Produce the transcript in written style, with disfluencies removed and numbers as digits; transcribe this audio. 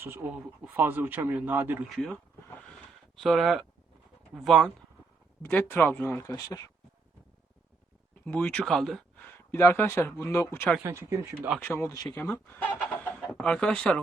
O fazla uçamıyor, nadir uçuyor. Sonra Van, bir de Trabzon arkadaşlar. Bu üçü kaldı. Bir de arkadaşlar, bunu da uçarken çekerim, şimdi akşam oldu, çekemem. Arkadaşlar.